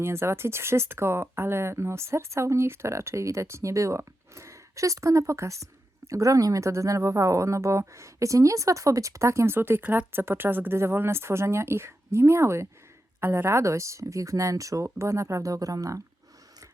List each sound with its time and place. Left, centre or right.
0.0 s speech: right